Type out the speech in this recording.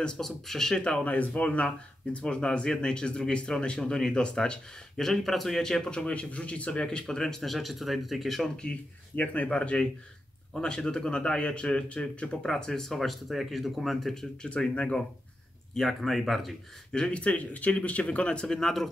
Ten sposób przeszyta, ona jest wolna, więc można z jednej czy z drugiej strony się do niej dostać. Jeżeli pracujecie, potrzebujecie wrzucić sobie jakieś podręczne rzeczy tutaj do tej kieszonki, jak najbardziej ona się do tego nadaje, czy po pracy schować tutaj jakieś dokumenty, czy co innego, jak najbardziej. Jeżeli chcielibyście wykonać sobie nadruk